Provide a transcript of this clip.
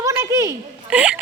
নাকি?